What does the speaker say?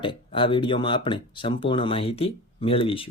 આ વિડીયોમાં આપણે સંપૂર્ણ માહિતી મેળવીશું.